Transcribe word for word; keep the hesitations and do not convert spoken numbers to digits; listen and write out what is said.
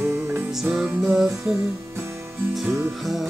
I've nothing to hide.